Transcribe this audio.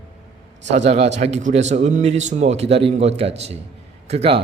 사자가 자기 굴에서 은밀히 숨어 기다리는 것 같이 그가